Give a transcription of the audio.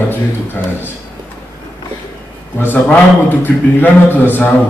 Watu wetu kazi, kwa sababu tukipigana tutasahau.